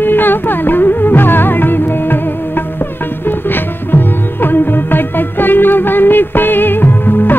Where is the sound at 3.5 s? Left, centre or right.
Left.